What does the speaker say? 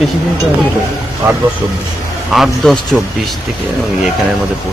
বেশি দিন তো 8/10/24। 8/10/24 থেকে উনি এখানের মধ্যে।